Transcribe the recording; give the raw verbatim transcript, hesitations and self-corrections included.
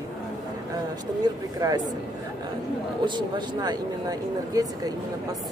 Что мир прекрасен. Очень важна именно энергетика, именно посыл.